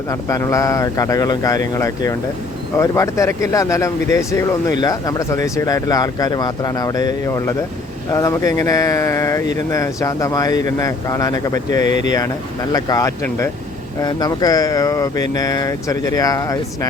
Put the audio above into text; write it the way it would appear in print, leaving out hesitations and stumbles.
നടത്താനുള്ള കടകളും കാര്യങ്ങളൊക്കെയുണ്ട്. ഒരുപാട് തിരക്കില്ല, എന്നാലും വിദേശികളൊന്നുമില്ല. നമ്മുടെ സ്വദേശികളായിട്ടുള്ള ആൾക്കാർ മാത്രമാണ് അവിടെ ഉള്ളത്. നമുക്കിങ്ങനെ ഇരുന്ന് ശാന്തമായി ഇരുന്ന് കാണാനൊക്കെ പറ്റിയ ഏരിയയാണ്. നല്ല കാറ്റുണ്ട്. നമുക്ക് പിന്നെ ചെറിയ ചെറിയ സ്നാക്സ്.